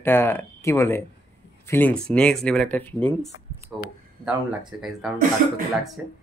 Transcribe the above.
একটা কি বলে feelings, next level একটা ফিলিংস। সো দারুণ লাগছে গাইজ, দারুণ কাজ করতে লাগছে।